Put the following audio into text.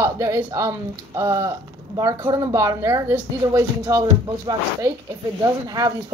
There is a barcode on the bottom there. These are ways you can tell if your booster box is fake. If it doesn't have these